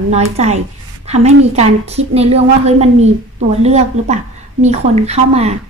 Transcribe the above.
น้อยใจทำให้มีการคิดในเรื่องว่าเฮ้ยมันมีตัวเลือกหรือเปล่ามีคนเข้ามา